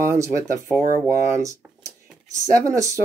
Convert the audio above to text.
Wands with the Four of Wands. Seven of Swords.